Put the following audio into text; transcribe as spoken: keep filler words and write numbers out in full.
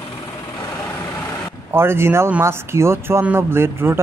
Original Maschio চুয়ান্ন blade রোটার।